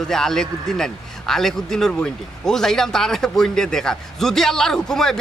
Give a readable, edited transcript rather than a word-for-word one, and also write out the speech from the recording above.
যে আলেক উদ্দিন নানি, আলেক উদ্দিনর বইনরে। অউ যাইরাম তার বইনরে দেখাত। যদি আল্লার হুকুম অয়।